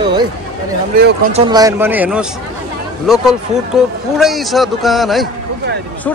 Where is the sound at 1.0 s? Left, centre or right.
Right.